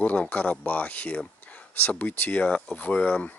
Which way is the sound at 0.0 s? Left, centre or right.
Left.